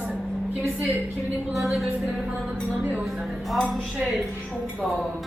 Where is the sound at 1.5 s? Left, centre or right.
Centre.